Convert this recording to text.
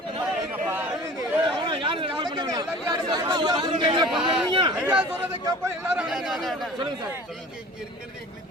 சொல்லுங்க சார். நீங்க இங்க இருக்கிறது எங்களுக்கு.